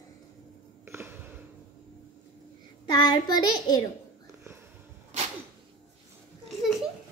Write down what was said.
তারপরে এরকম।